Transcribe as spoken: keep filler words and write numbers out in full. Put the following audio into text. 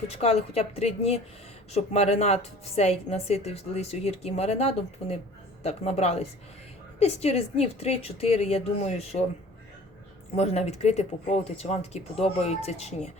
Почекали хоча б три дні, щоб маринад все наситились огірки маринадом, вони так набрались. Десь через днів три-чотири, я думаю, що можна відкрити, попробувати, чи вам такі подобаються, чи ні.